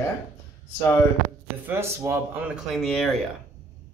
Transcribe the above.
Yeah? So the first swab, I'm going to clean the area.